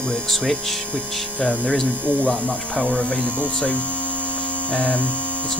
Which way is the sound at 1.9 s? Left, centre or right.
Right.